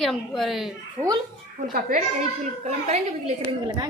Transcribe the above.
हम फूल का पेड़, यही फूल कलम करेंगे, ले चलेंगे लगाएंगे।